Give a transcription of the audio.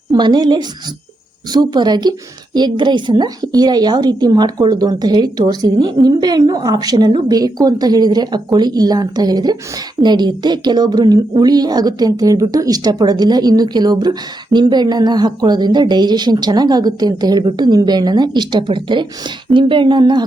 ಮನೇಲೇ ಸೂಪರಾಗಿ ಎಗ್ ರೈಸನ್ನು ಯಾವ ರೀತಿ ಮಾಡ್ಕೊಳ್ಳೋದು ಅಂತ ಹೇಳಿ ತೋರಿಸಿದ್ದೀನಿ. ನಿಂಬೆಹಣ್ಣು ಆಪ್ಷನಲ್ಲು, ಬೇಕು ಅಂತ ಹೇಳಿದರೆ ಹಾಕ್ಕೊಳ್ಳಿ, ಇಲ್ಲ ಅಂತ ಹೇಳಿದರೆ ನಡೆಯುತ್ತೆ. ಕೆಲವೊಬ್ಬರು ಹುಳಿ ಆಗುತ್ತೆ ಅಂತ ಹೇಳಿಬಿಟ್ಟು ಇಷ್ಟಪಡೋದಿಲ್ಲ. ಇನ್ನು ಕೆಲವೊಬ್ಬರು ನಿಂಬೆಹಣ್ಣನ್ನು ಹಾಕ್ಕೊಳ್ಳೋದ್ರಿಂದ ಡೈಜೆಷನ್ ಚೆನ್ನಾಗಾಗುತ್ತೆ ಅಂತ ಹೇಳಿಬಿಟ್ಟು ನಿಂಬೆಹಣ್ಣನ್ನು ಇಷ್ಟಪಡ್ತಾರೆ. ನಿಂಬೆಹಣ್ಣನ್ನು.